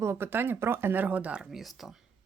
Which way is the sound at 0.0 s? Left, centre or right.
Right.